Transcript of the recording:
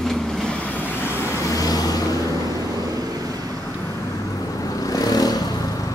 (no speech)